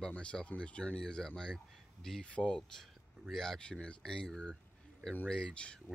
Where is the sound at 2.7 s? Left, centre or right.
Centre.